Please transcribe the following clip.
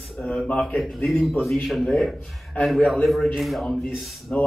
Market leading position there, and we are leveraging on this know.